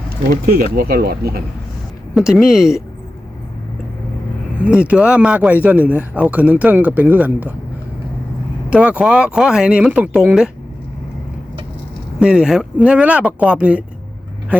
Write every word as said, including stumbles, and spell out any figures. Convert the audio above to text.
โอ้คือกันว่ากระหลอดมันหั่น มันสิมี นี่ตัวมากไว้ตัวนี้นะเอาขึ้นเทิงๆก็เป็นคือกันตัว แต่ว่าขอขอให้นี่มันตรงๆเด้ นี่นี่ให้ในเวลาประกอบนี่ ให้